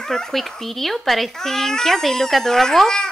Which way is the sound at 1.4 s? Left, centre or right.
Centre.